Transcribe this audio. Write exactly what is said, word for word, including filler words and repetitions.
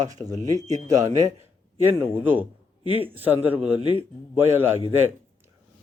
ರಾಷ್ಟ್ರದಲ್ಲಿ ಇದ್ದಾನೆ ಎನ್ನುವುದು ಈ ಸಂದರ್ಭದಲ್ಲಿ ಬಯಲಾಗಿದೆ.